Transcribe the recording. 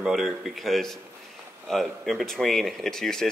Motor because in between its uses.